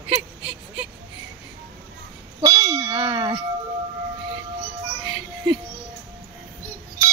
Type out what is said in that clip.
গরম না।